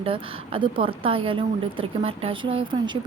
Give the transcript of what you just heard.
അത് പുറത്തായാലും ഉണ്ട്. ഇത്രയ്ക്കും അറ്റാച്ച്ഡായ ഫ്രണ്ട്ഷിപ്പ്.